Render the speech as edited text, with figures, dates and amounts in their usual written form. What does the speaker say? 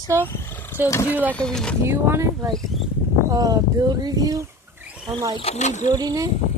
Stuff to do like a review on it, like a build review on like rebuilding it.